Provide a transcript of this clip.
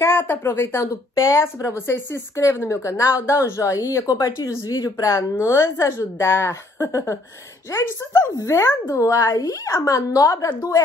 Aproveitando, peço para vocês se inscrevam no meu canal, dá um joinha, compartilhe os vídeos para nos ajudar. Gente, vocês estão vendo aí a manobra do